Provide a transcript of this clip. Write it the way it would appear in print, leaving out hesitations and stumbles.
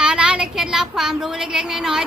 าระและเคล็ดลับความรู้เล็กๆน้อยๆ